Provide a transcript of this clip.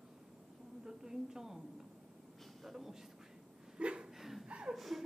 ちょっといいんちゃうん。誰も教えてくれ。